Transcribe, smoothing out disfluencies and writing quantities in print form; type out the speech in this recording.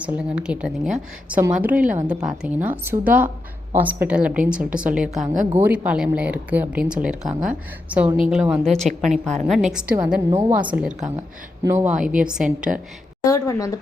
சொல்லுங்கன்னு கேட்டிருந்தீங்க. ஸோ மதுரையில் வந்து பார்த்தீங்கன்னா சுதா ஹாஸ்பிட்டல் அப்படின்னு சொல்லிட்டு சொல்லியிருக்காங்க. கோரிப்பாளையமில் இருக்குது அப்படின்னு சொல்லியிருக்காங்க. ஸோ நீங்களும் வந்து செக் பண்ணி பாருங்கள். நெக்ஸ்ட்டு வந்து நோவா சொல்லியிருக்காங்க, Noah IVF centre. Third one வந்து.